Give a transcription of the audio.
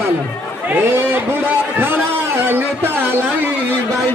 ए बुढा खडा नेतालाई।